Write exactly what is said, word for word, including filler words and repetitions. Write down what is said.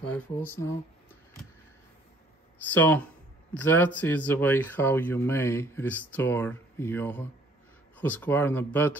Five volts now. So that is the way how you may restore your Husqvarna battery.